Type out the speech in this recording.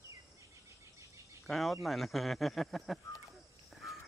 कहीं आवत ना है ना।